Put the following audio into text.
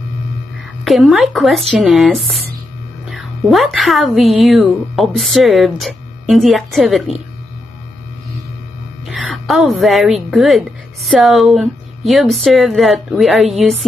Okay, my question is, what have you observed in the activity? Oh, very good. So, you observed that we are using